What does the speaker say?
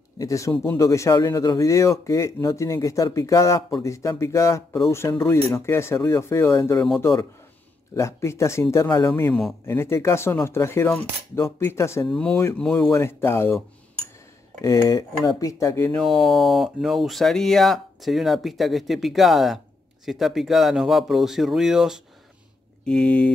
Este es un punto que ya hablé en otros videos, que no tienen que estar picadas, porque si están picadas producen ruido y nos queda ese ruido feo dentro del motor. Las pistas internas lo mismo. En este caso nos trajeron dos pistas en muy muy buen estado. Una pista que no usaría sería una pista que esté picada. Si está picada nos va a producir ruidos y